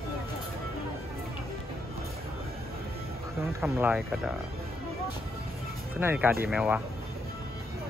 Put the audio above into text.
เครื่องทำลายกระดาษ ขึ้นนาฬิกาดีไหมวะ?